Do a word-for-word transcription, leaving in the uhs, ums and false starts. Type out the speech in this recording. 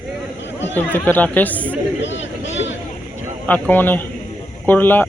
থেকে রাকেশ, আক্রমণে করলা।